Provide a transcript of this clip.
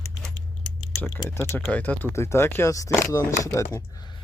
Czekaj, ta, czekaj, ta tutaj taki, a z tej strony średni.